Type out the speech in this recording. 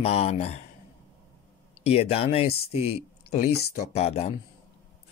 Mana. 11. listopada.